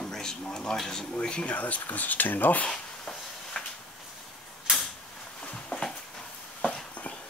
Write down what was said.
Some reason my light isn't working. Oh, that's because it's turned off.